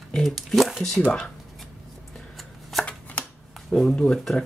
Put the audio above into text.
E via che si va. 1, 2, 3,